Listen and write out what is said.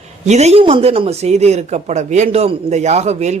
இதையும் வந்து நம்ம செய்து இருக்கப்பட வேண்டும். இந்த யாக வேள்வி.